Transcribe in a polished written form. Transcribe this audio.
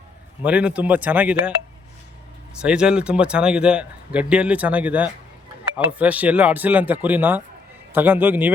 ಮರಿನೂ ತುಂಬ ಚೆನ್ನಾಗಿದೆ, ಸೈಜಲ್ಲಿ ತುಂಬ ಚೆನ್ನಾಗಿದೆ, ಗಡ್ಡಿಯಲ್ಲಿ ಚೆನ್ನಾಗಿದೆ. ಅವ್ರು ಫ್ರೆಶ್ ಎಲ್ಲೂ ಆಡಿಸಿಲ್ಲ ಅಂತ ಕುರಿನ ತಗೊಂಡೋಗಿ ನೀವೇ.